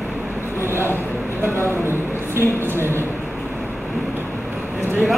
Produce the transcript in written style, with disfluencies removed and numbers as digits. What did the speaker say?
புரியுங்களா? எந்த ப்ராப்ளம் இல்லை, சீலிங் பிரச்சனை இல்லை.